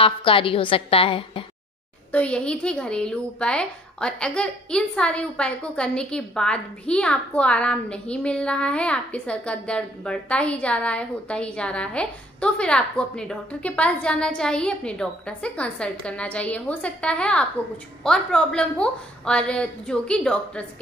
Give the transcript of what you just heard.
लाभकारी हो सकता है। तो यही थे घरेलू उपाय। और अगर इन सारे उपाय को करने के बाद भी आपको आराम नहीं मिल रहा है, आपके सर का दर्द बढ़ता ही जा रहा है, होता ही जा रहा है, तो फिर आपको अपने डॉक्टर के पास जाना चाहिए, अपने डॉक्टर से कंसल्ट करना चाहिए। हो सकता है आपको कुछ और प्रॉब्लम हो और जो कि डॉक्टर्स।